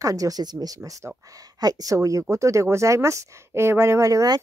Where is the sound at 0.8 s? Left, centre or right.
Right.